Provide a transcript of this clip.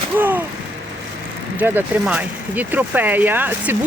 Джада, тримай. Di Tropea, цибуля.